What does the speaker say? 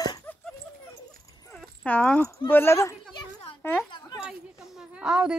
हाँ बोला था हैं? आओ।